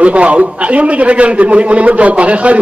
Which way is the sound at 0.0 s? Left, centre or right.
Right.